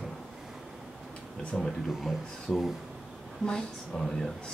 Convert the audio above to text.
And some I do the mites. So mites? Yeah.